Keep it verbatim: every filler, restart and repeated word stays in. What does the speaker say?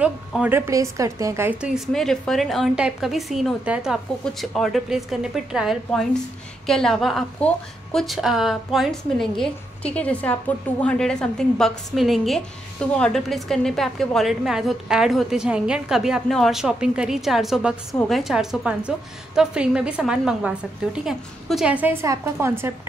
लोग order place करते हैं गाइस, तो इसमें refer and earn type का भी सीन होता है। तो आपको कुछ ऑर्डर प्लेस करने पे ट्रायल पॉइंट्स के अलावा आपको कुछ पॉइंट्स मिलेंगे, ठीक है। जैसे आपको two hundred something बक्स मिलेंगे, तो वो ऑर्डर प्लेस करने पे आपके वॉलेट में ऐड हो ऐड होते जाएंगे। एंड कभी आपने और शॉपिंग करी, चार सौ बक्स हो गए, चार सौ पाँच सौ, तो आप फ्री में भी सामान मंगवा सकते हो, ठीक है। कुछ ऐसा इस ऐप का कॉन्सेप्ट।